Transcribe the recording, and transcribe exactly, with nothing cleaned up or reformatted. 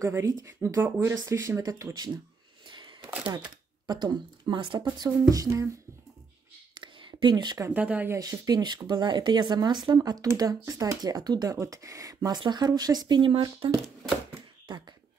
Говорить. Ну, два ойро с лишним это точно. Так, потом масло подсолнечное. Пенюшка, да-да, я еще в пенюшку была. Это я за маслом. Оттуда, кстати, оттуда вот масло хорошее с Пеннимаркта. Так.